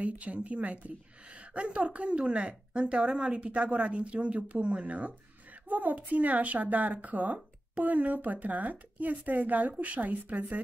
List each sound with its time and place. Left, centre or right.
0.0 s a woman's voice: right